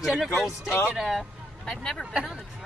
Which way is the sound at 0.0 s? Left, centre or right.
Centre.